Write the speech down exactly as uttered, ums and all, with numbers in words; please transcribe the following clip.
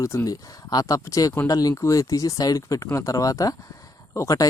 జరుగుతుంది. ఆ తప్పు చేయకుండా లింక్ వైర్ తీసి సైడ్కి పెట్టుకున్న తర్వాత ఒకటి.